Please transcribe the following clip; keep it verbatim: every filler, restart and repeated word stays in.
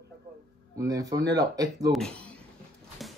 Mna ndifonela u-Ethlo.